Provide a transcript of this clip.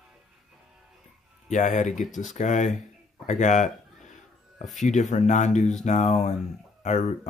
Yeah, I had to get this guy. I got a few different Nhandus now, and I